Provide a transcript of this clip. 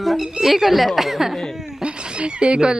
ये को ले। ये को।